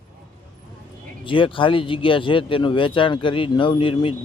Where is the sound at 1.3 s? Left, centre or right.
Centre.